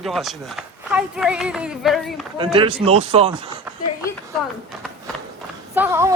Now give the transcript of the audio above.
존경하시는. Hydrated is very important. And there's no sun. There is sun. Sun.